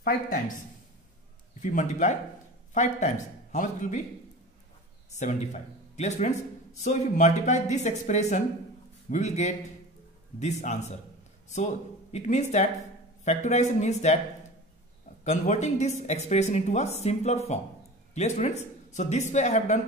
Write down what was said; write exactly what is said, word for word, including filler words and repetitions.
five times. If you multiply five times, how much it will be? seventy-five. Clear students? So if you multiply this expression, we will get this answer. So it means that factorization means that converting this expression into a simpler form. Clear students? So this way I have done.